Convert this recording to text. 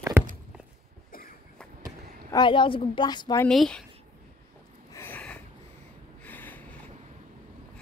Alright, that was a good blast by me.